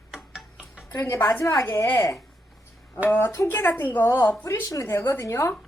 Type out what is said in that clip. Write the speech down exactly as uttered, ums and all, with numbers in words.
그리고 이제 마지막에 어, 통깨 같은 거 뿌리시면 되거든요.